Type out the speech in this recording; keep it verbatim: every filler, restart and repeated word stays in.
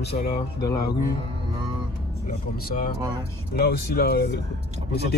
Ça là, dans la rue, là comme ça. Là aussi, là, mais c'était.